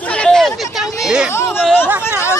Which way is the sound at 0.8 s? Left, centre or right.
Centre.